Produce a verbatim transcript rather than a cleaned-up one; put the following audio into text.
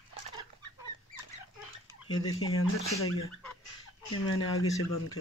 ये देखिए, ये अंदर चला गया। ये मैंने आगे से बंद कर।